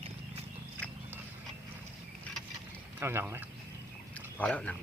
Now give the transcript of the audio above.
เอาหนังไหม พอแล้วหนัง